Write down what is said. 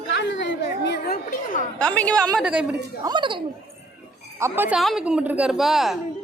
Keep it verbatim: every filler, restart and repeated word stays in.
தம்பிங்க வா, அம்மாட்ட கைப்பிடி, அம்மாட்ட கைப்பிடி. அப்பா சாமி கும்பிட்டுருக்காருப்பா.